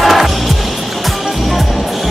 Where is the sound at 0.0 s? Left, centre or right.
Centre.